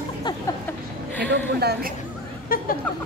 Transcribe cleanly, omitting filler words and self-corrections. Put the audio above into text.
Hello, bulag.